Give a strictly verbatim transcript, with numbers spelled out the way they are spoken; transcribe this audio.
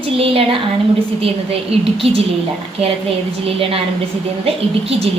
ജില്ലയിലാണ് ആനമുടി സ്ഥിതി ചെയ്യുന്നത്? ഇടുക്കി ജില്ലയിലാണ്. കേരളത്തിലെ ഏത് ജില്ലയിലാണ് ആനമുടി സ്ഥിതി ചെയ്യുന്നത്? ഇടുക്കി ജില്ലയിൽ.